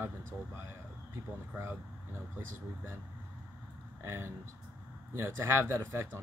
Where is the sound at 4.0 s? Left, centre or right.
Right.